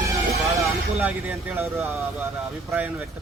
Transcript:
ಬಹಳ ಅನುಕೂಲ ಆಗಿದೆ ಅಂತೇಳಿ ಅವರು ಅವರ ಅಭಿಪ್ರಾಯವನ್ನು ವ್ಯಕ್ತ.